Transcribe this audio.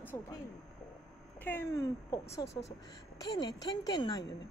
そうだね。店舗。そうそうそう。手ね、点々ないよね。